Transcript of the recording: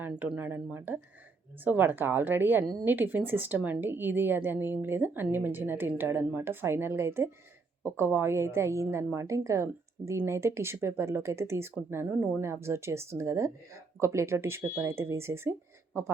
అంటున్నాడు అనమాట. సో వాడికి ఆల్రెడీ అన్ని టిఫిన్స్ ఇష్టం అండి, ఇది అది అని ఏం లేదు, అన్నీ మంచిగా తింటాడనమాట. ఫైనల్గా అయితే ఒక వాయి అయితే అయ్యిందనమాట. ఇంకా దీన్ని అయితే టిష్యూ పేపర్లోకి అయితే తీసుకుంటున్నాను. నూనె అబ్జర్వ్ చేస్తుంది కదా, ఒక ప్లేట్లో టిష్యూ పేపర్ అయితే వేసేసి మా.